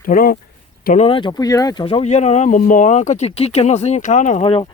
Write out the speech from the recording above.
Cov no, cov phooj ywg na, cov zaub iab no na, mos mos koj cia kib kiag noj xwb yeej qab na. Ho yog.